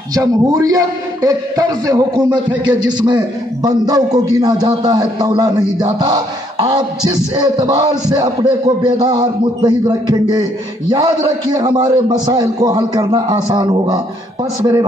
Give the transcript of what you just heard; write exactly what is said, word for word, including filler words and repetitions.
जमहूरियत एक तर्ज हुकूमत है कि जिसमें बंदों को गिना जाता है, तौला नहीं जाता। आप जिस एतबार से अपने को बेदार मुत्तहिद रखेंगे, याद रखिए हमारे मसाइल को हल करना आसान होगा। बस मेरे।